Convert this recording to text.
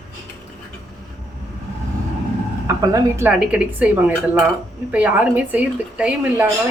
அப்போல்லாம் வீட்டில் அடிக்கடிக்கு செய்வாங்க இதெல்லாம். இப்போ யாருமே செய்கிறதுக்கு டைம் இல்லாதனால.